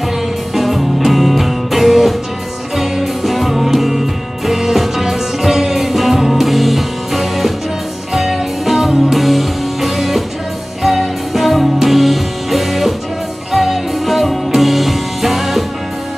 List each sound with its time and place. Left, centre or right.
0.6 s music: centre